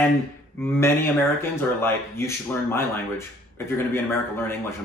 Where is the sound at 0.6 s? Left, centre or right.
Centre.